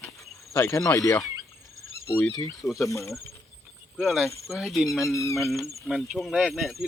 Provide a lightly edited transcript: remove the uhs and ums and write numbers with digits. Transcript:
ใส่แค่หน่อยเดียว ปุ๋ยที่สูตรเสมอ เพื่ออะไรเพื่อให้ดินมันช่วงแรกเนี่ยที่